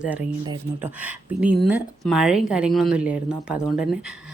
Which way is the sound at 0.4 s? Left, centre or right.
Centre.